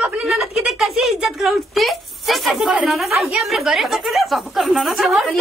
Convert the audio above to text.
अपनी ननद की देख कैसे इज्जत कर उठते से कैसे कर ननद आइए हमरे घरे तो सब कर ननद।